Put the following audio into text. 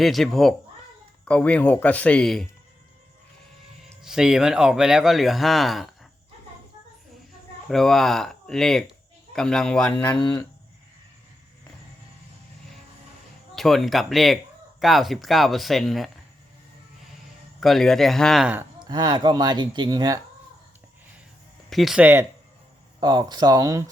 ที่ 16 ก็วิ่ง 6 กับ 4 4 มันออกไปแล้วก็เหลือ 5 เพราะว่าเลขกำลังวันนั้น ชนกับเลข 99% ฮะ ก็เหลือแต่ 5 5 ก็มาจริงๆฮะ พิเศษออก